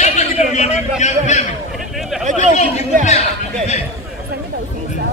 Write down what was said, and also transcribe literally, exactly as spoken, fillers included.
Hata kitu ndio nipewe. Najua ukinipea, ananipea.